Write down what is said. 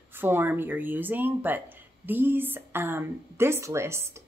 form you're using, but this list